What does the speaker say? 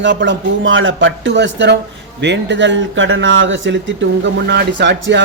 பழம், பூமாலை, பட்டு வஸ்திரம் வேண்டுதல் கடனாக செலுத்திட்டு உங்க முன்னாடி சாட்சியாக.